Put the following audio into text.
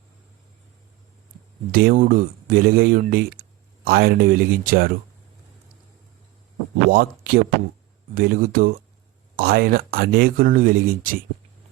దేవుడు వెలుగైయుండి ఆయనను వెలిగించారు. వాక్యపు వెలుగుతో ఆయన అనేకులను వెలిగించి.